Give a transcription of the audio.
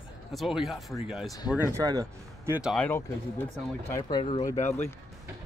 That's what we got for you guys. We're gonna try to get it to idle because it did sound like a typewriter really badly.